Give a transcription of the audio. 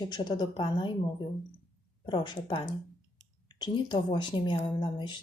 Przeto do Pana i mówił: Proszę, Panie, czy nie to właśnie miałem na myśli?